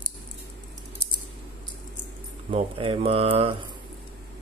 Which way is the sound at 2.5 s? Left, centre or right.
Right.